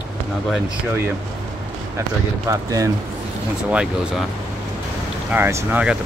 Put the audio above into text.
And I'll go ahead and show you after I get it popped in, once the light goes on. All right, so now I got the